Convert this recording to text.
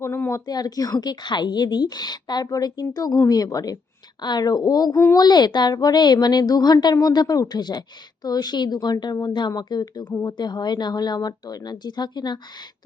কোনো মতে আর কি ওকে খাইয়ে দিই, তারপরে কিন্তু ঘুমিয়ে পড়ে। আর ও ঘুমোলে তারপরে মানে 2 ঘন্টার মধ্যে আবার উঠে যায়। তো সেই 2 ঘন্টার মধ্যে আমাকেও একটু ঘুমোতে হয়, না হলে আমার তো এনার্জি থাকে না। তো।